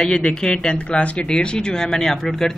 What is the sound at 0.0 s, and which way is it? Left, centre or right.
Speech, centre.